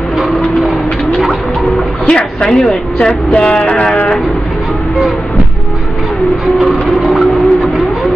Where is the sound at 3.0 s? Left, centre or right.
Centre.